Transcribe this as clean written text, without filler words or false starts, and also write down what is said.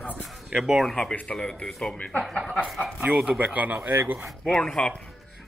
Ja Pornhubista löytyy Tomi YouTube-kanava, ei kun Pornhub.